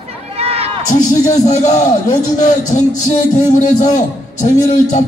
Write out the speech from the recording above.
주식회사가 요즘에 정치에 개입을 해서 재미를 짭.